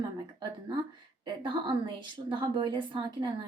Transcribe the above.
Adına daha anlayışlı, daha böyle sakin.